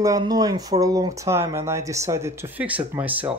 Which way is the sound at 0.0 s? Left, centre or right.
Centre.